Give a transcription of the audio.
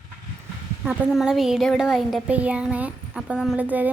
അപ്പോൾ നമ്മളെ വീഡിയോ ഇവിടെ വൈൻഡപ്പ് ചെയ്യാണ്. അപ്പോൾ നമ്മളിതുവരെ.